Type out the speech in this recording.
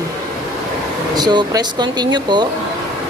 So, press continue po.